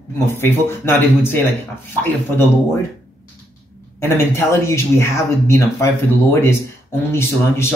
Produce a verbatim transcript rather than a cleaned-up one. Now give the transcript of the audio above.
More faithful. Now they would say like, I'm fire for the Lord. And the mentality usually we have with being on fire for the Lord is only surround yourself.